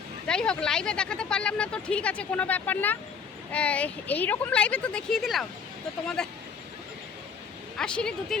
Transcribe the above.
যাই হোক, লাইভে দেখাতে পারলাম না তো ঠিক আছে, কোনো ব্যাপার না। এইরকম লাইভে তো দেখিয়ে দিলাম। তো তোমাদের আসিনি 2-3।